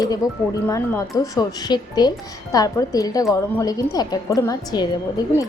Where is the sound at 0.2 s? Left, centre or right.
Centre.